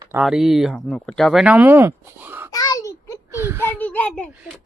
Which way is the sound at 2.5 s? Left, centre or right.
Centre.